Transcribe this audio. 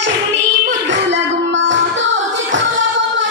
చిన్ని ముద్దుల గుమ్మ.